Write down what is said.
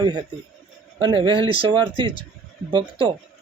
હતી અને વહેલી સવારથી જ ભક્તો.